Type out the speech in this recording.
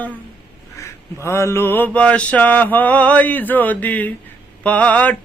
ভালোবাসা হয় যদি পাঠ।